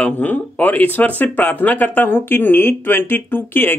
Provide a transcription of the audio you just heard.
हूं और ईश्वर से प्रार्थना करता हूं कि नीट 22 की।